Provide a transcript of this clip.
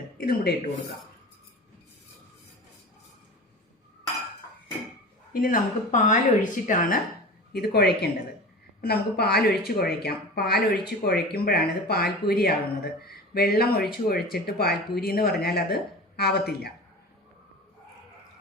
ഇതും കൂടെ ഇട്ട് കൊടുക്കാം. ഇനി നമുക്ക് പാലൊഴിച്ചിട്ടാണ് ഇത് കുഴയ്ക്കേണ്ടത്. നമുക്ക് പാലൊഴിച്ച് കുഴയ്ക്കാം. പാലൊഴിച്ച് കുഴയ്ക്കുമ്പോഴാണ് ഇത് പാൽപൂരി ആകുന്നത്. വെള്ളം ഒഴിച്ച് കുഴച്ചിട്ട് പാൽപൂരി എന്ന് പറഞ്ഞാൽ അത് ആവത്തില്ല.